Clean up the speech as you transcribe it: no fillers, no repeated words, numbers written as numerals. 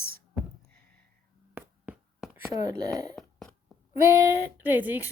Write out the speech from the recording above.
Şöyle. Ve RTX.